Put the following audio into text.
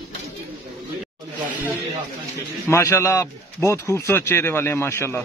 माशाल्लाह बहुत खूबसूरत चेहरे वाले हैं माशाल्लाह।